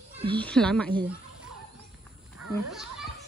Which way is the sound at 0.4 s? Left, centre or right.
Centre.